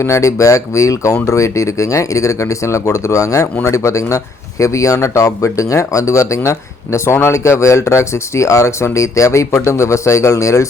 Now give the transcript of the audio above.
பின்னாடி back wheel counter wait இருக்குங்க. இருக்கிற கண்டிஷனில் கொடுத்துருவாங்க. முன்னாடி பார்த்தீங்கன்னா ஹெவியான டாப் பெட்டுங்க. வந்து பார்த்தீங்கன்னா இந்த சோனாலிகா வேல்ட்ராக் 60 RX வண்டி தேவைப்படும் விவசாயிகள் நேரில்.